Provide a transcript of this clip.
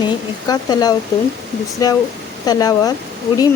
एका तलावातून दुसऱ्या तलावात उडी.